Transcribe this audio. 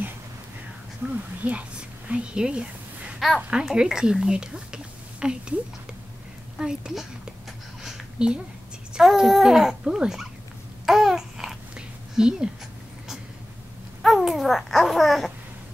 Oh, yes, I hear you. I heard you in here talking. I did. I did. Yes, he's such a big boy. Yeah.